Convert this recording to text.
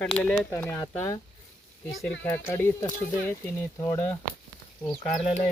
काढलेले आहेत आणि आता तिसरी खेकडी इथं सुद्धा आहे, तिने थोडं उकारलेलं आहे.